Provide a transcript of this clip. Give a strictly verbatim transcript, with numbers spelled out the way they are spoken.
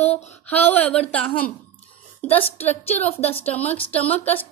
However, ताहम, the structure of the stomach, stomach का।